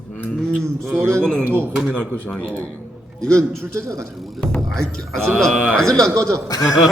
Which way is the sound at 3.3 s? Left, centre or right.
Right.